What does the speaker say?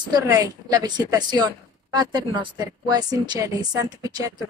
Rey, la Visitación. Pater noster, qui es in caelis, sanctificetur